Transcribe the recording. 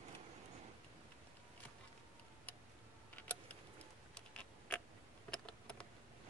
(no speech)